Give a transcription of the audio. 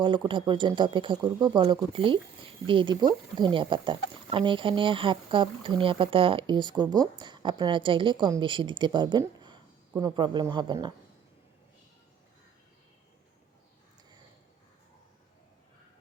বলক ওঠা পর্যন্ত অপেক্ষা করব। বলক উঠলেই দিয়ে দিব ধনিয়া পাতা। আমি এখানে হাফ কাপ ধনিয়া পাতা ইউজ করব, আপনারা চাইলে কম বেশি দিতে পারবেন, কোনো প্রবলেম হবে না।